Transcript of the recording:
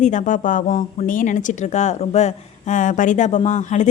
தான்ப்பா பாவம், உன்னையே நினச்சிட்டு இருக்கா, ரொம்ப பரிதாபமாக அழுது.